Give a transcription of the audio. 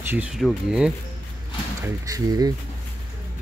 수조기, 갈치.